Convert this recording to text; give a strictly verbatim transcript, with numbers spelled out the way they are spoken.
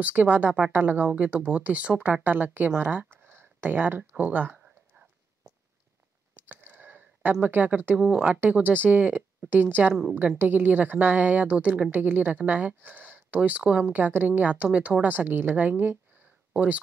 उसके बाद आप आटा लगाओगे तो बहुत ही सॉफ्ट आटा लग के हमारा तैयार होगा। अब मैं क्या करती हूँ, आटे को जैसे तीन चार घंटे के लिए रखना है या दो तीन घंटे के लिए रखना है, तो इसको हम क्या करेंगे, हाथों में थोड़ा सा घी लगाएंगे और इसको।